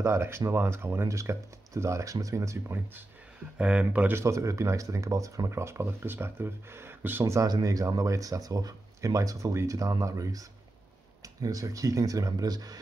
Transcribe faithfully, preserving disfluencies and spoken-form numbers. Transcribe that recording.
Direction the line's going in, just get the direction between the two points. Um, but I just thought it would be nice to think about it from a cross product perspective, because sometimes in the exam, the way it's set up, it might sort of lead you down that route. You know, so the key thing to remember is